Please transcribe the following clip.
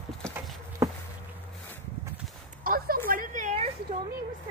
Also, one of theirs, he told me was.